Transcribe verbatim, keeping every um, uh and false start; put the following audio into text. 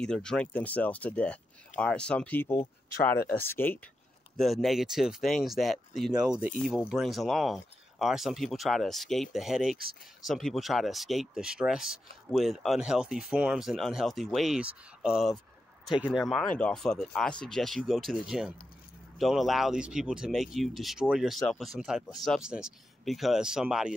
Either drink themselves to death. All right. Some people try to escape the negative things that, you know, the evil brings along. All right. Some people try to escape the headaches. Some people try to escape the stress with unhealthy forms and unhealthy ways of taking their mind off of it. I suggest you go to the gym. Don't allow these people to make you destroy yourself with some type of substance because somebody